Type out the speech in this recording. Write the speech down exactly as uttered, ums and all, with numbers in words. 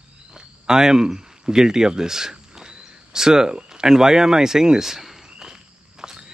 I am guilty of this. So, and why am I saying this?